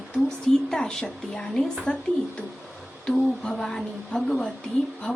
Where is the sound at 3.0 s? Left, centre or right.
Centre.